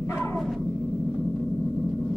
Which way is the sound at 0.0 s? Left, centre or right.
Left.